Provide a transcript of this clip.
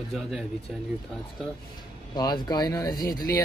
ज़्यादा heavy challenge था आज का। तो आज का इन्होंने जीत लिया।